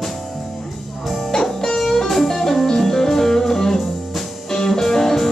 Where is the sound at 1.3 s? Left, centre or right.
Centre.